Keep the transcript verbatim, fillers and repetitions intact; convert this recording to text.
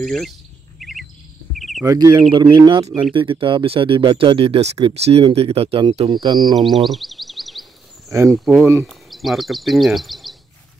Guys. Bagi yang berminat nanti kita bisa dibaca di deskripsi, nanti kita cantumkan nomor handphone marketingnya.